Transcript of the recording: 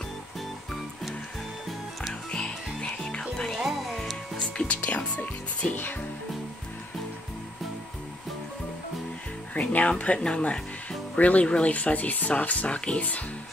Okay, there you go, buddy. I'll scoot you down so you can see. Right now I'm putting on the really, really fuzzy soft sockies.